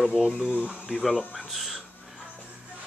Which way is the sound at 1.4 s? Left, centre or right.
Centre.